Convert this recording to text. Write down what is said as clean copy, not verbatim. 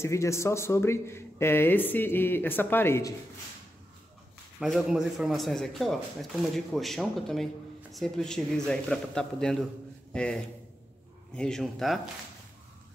Esse vídeo é só sobre essa parede. Mais algumas informações aqui, ó. A espuma de colchão, que eu também sempre utilizo aí pra tá podendo rejuntar.